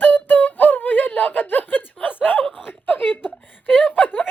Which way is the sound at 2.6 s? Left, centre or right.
Left.